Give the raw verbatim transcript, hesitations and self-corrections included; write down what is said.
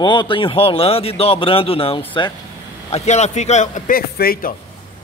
Ponta enrolando e dobrando não, certo? Aqui ela fica perfeita, ó.